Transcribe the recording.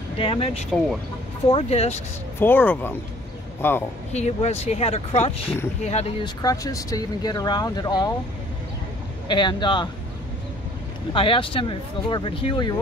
Damaged. Four. Four discs. Four of them. Wow. He had a crutch. He had to use crutches to even get around at all. And I asked him if the Lord would heal you.